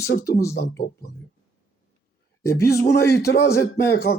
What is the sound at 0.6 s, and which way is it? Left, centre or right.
Speech, left.